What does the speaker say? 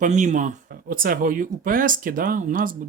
Помимо оцього UPS, да, у нас буде.